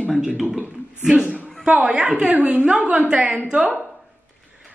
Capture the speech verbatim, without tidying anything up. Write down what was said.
Mangia il Duplo. Sì. Poi anche qui, non contento,